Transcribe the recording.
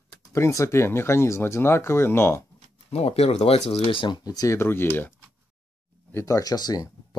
В принципе, механизм одинаковый, но, ну, во-первых, давайте взвесим и те, и другие. Итак, часы.